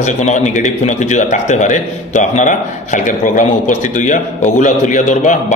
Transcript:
কোনো নেগেটিভ কোনো কিছু থাকতে পারে, তো আপনারা কালকের প্রোগ্রামো উপস্থিত অইয়া ওগুলা তুলিয়া ধরবা।